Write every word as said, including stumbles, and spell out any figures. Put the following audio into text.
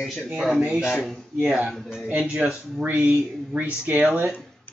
Animation, back, yeah, and just re rescale it.